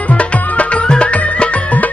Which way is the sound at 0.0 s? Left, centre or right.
Left.